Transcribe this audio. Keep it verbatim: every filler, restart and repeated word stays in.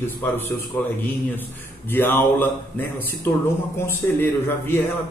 para os seus coleguinhas de aula, né? Ela se tornou uma conselheira. Eu já vi ela